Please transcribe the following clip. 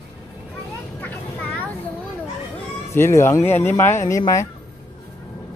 สีเหลืองนี่อันนี้ไหมอันนี้ไหม